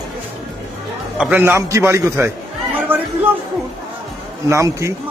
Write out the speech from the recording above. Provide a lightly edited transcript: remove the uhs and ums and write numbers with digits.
আপনার নাম কি, বাড়ি কোথায়? আমার বাড়ি বিলাসপুর। নাম কি?